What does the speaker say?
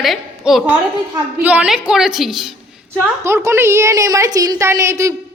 আরে ওঠ। ঘরে তুই থাকবি। তুই অনেক করেছিস। চ। তোর কোনো ইয়ে নেই, মানে চিন্তা নেই তুই।